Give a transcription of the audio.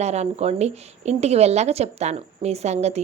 అనుకోండి. ఇంటికి వెళ్ళాక చెప్తాను మీ సంగతి.